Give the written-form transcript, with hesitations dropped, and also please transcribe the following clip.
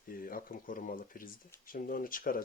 Akım korumalı prizdi. Şimdi onu çıkaracağım.